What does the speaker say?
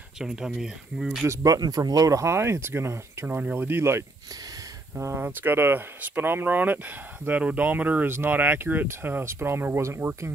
So anytime you move this button from low to high, it's going to turn on your LED light. It's got a speedometer on it. That odometer is not accurate. Speedometer wasn't working.